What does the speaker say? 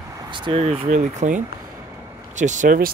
Exterior is really clean. Just serviced.